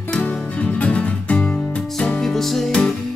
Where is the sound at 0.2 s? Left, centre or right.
Left.